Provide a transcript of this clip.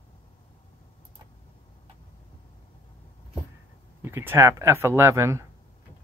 You can tap F11.